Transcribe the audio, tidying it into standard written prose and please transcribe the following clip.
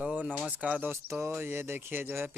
तो नमस्कार दोस्तों, ये देखिए जो है।